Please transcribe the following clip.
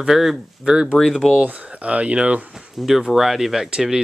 Very, very breathable. You know, you can do a variety of activities.